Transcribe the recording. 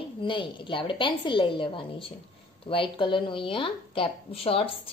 નહીં, એટલે આપણે પેન્સિલ લઈ લેવાની છે. તો વ્હાઇટ કલરનું અહીંયા કેપ શોર્ટ્સ.